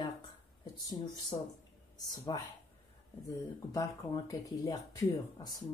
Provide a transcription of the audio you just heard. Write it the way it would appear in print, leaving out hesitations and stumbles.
Ilaq ad tesnufseḍ ṣṣbeḥ deg ubalkun akka, l'air pur.